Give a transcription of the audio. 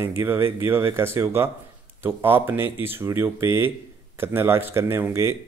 Give away कैसे होगा, तो आपने इस वीडियो पे कितने लाइक्स करने होंगे?